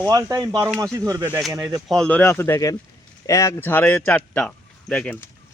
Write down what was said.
All time 12 মাসই ধরবে। দেখেন এই যে ফল ধরে আছে, দেখেন এক ঝাড়ে চারটা, দেখেন।